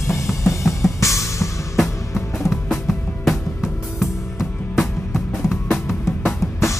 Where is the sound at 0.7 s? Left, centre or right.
Centre.